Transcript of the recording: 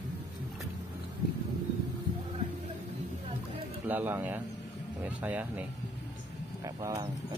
Belalang ya, pemirsa ya, nih kayak belalang.